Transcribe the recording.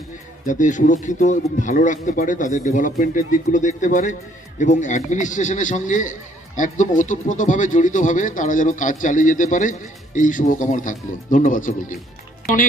যাতে সুরক্ষিত এবং ভালো রাখতে পারে, তাদের ডেভেলপমেন্টের দিকগুলো দেখতে পারে এবং অ্যাডমিনিস্ট্রেশনের সঙ্গে একদম ওতপ্রোতভাবে জড়িতভাবে তারা যেন কাজ চালিয়ে যেতে পারে, এই শুভকামনা থাকলো। ধন্যবাদ সকলকে। অনেক।